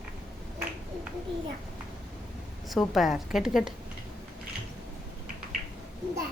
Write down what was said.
Super. கெட்டு கெட்டு.